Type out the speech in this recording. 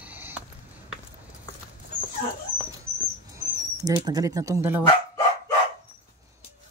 Galit na galit na tong dalawa.